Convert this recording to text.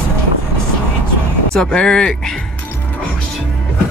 What's up, Eric?